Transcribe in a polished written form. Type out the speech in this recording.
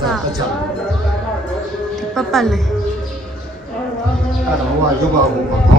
ဒီပတ်ပတ်လည် အဲ့တော့ဟိုကရုပ်ပါဟိုမှာ။